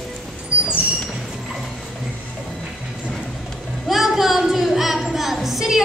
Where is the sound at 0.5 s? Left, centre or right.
Right.